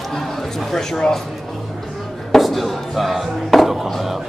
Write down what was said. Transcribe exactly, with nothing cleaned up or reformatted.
Take some pressure off. Still, uh, still coming out.